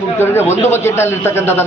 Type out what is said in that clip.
ಒಂದು ಬಕೆಟ್ನಲ್ಲಿ ಇರ್ತಕ್ಕಂಥದ್ದನ್ನು.